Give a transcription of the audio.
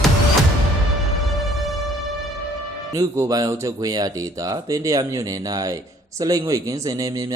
နုကိုယ်ပိုင်အုပ်ချုပ်ခွင့်ရဒေသ ပင်းတယမြို့နယ်၌ ဆေးလိပ်ငွေ့ကင်းစင်နယ်မြေမ